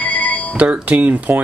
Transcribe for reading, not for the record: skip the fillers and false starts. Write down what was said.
13.